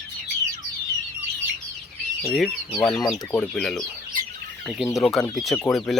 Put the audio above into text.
ఇవి 1 మంత్ కోడి పిల్లలు. మీకు ఇందులో కనిపించే కోడి పిల్లలు.